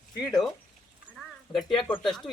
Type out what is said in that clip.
Feed ಗಟ್ಟಿಯಾಗಿ ಕೊಟ್ಟಷ್ಟು.